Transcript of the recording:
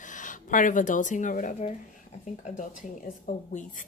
Part of adulting or whatever. I think adulting is a waste.